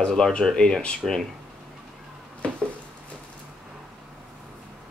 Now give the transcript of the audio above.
Has a larger 8-inch screen.